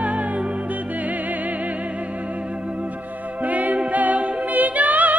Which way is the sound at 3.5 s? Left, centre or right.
Right.